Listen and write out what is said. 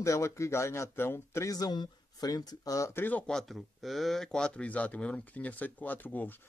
Tondela que ganha então 3-1 frente a 3 ou 4? É 4, exato. Eu lembro-me que tinha feito 4 golos.